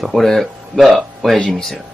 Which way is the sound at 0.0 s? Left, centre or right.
Centre.